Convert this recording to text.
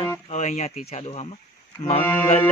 હવે અહીંયાથી છે આ દોહામાં. મંગલ.